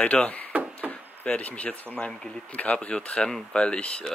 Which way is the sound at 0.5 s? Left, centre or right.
Right.